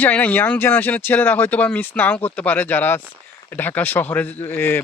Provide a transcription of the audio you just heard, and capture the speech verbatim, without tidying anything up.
জানি না, ইয়াং জেনারেশনের ছেলেরা হয়তো বা মিস নাও করতে পারে, যারা ঢাকা শহরে।